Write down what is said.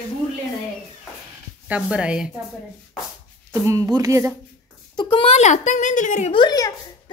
बूर लेना है। टाबर आए हैं। टाबर है। तो बूर लिया जा। तो कमाल है, हाथ मेहंदी लगा रही है, बूर लिया।